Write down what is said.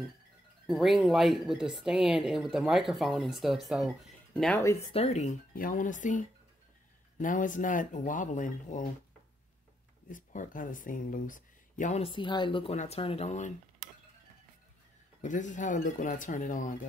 ring light with the stand and with the microphone and stuff. So now it's sturdy. Y'all want to see? Now it's not wobbling. Well, this part kind of seemed loose. Y'all want to see how it look when I turn it on? But this is how it look when I turn it on, guys.